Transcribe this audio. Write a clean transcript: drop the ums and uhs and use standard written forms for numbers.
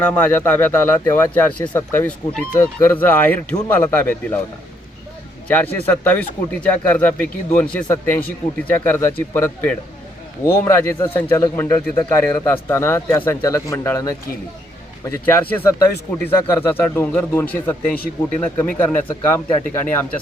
माझ्या ताब्यात आला तेव्हा 427 कोटीचं कर्ज आहेर ठेवून मला ताब्यात दिला होता. 427 कोटीच्या कर्जापैकी 287 कोटीच्या कर्जाची परतफेड ओम राजेचं संचालक मंडळ तिथं कार्यरत असताना त्या संचालक मंडळानं केली. म्हणजे 427 कोटीचा कर्जाचा डोंगर 287 कोटीनं कमी करण्याचं काम त्या ठिकाणी आमच्या.